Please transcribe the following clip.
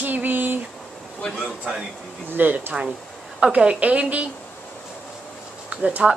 TV. Little tiny TV. Little tiny. Okay, Andy, the top.